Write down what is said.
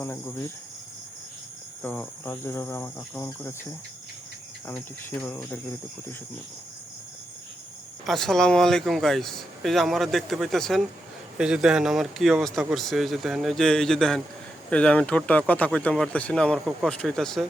অনেক গভীর। তো ওরা যেভাবে আমাকে আক্রমণ করেছে, আমি ঠিক সেভাবে ওদের বিরুদ্ধে প্রতিশোধ নেব। আসসালামু আলাইকুম গাইস, এই যে আমারা দেখতে পাইতেছেন, এই যে দেখেন আমার কি অবস্থা করছে। এই যে দেখেন, এই যে দেখেন, এই যে আমি ঠোঁটটা কথা কইতে পারতেছি না, আমার খুব কষ্ট হইতাছে।